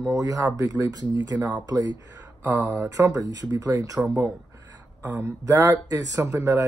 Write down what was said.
Well, you have big lips and you cannot play trumpet. You should be playing trombone. That is something that